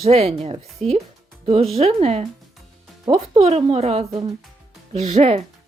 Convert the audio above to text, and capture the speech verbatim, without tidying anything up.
Женя всіх дожене. Повторимо разом. Ж.